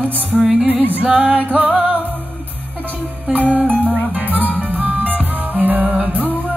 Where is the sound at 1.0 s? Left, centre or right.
Right.